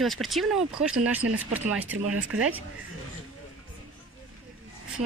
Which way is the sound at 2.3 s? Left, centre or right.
Right.